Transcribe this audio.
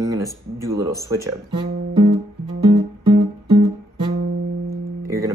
You're gonna do a little switch up. You're gonna